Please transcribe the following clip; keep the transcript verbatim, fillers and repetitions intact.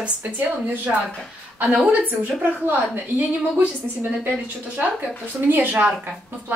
Вспотела, мне жарко. А на улице уже прохладно, и я не могу сейчас на себя напялить что-то жаркое, потому что мне жарко. Ну, в плане.